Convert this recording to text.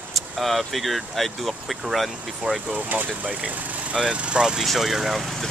Figured I'd do a quick run before I go mountain biking. I'll probably show you around the